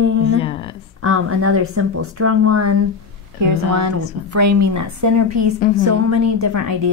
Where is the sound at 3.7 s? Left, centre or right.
Right.